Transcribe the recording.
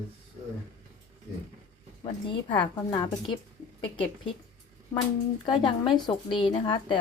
วันนี้ผ่าความหนาวไปเก็บพริก มันก็ยังไม่สุกดีนะคะ แต่